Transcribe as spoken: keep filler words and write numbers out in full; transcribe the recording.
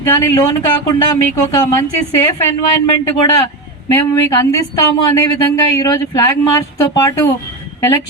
కానీ లోను కాకుండా మీకు ఒక మంచి సేఫ్ ఎన్వైరన్మెంట్ కూడా మేము మీకు అందిస్తాము అనే విధంగా ఈరోజు ఫ్లాగ్ మార్చ్ తో పాటు ఎలక్షన్.